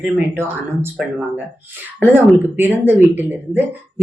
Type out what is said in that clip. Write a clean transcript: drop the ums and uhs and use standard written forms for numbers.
இன்க்ரிமெண்ட்டோ announce பண்ணுவாங்க. அல்லது அவங்களுக்கு பிறந்த வீட்டிலிருந்து.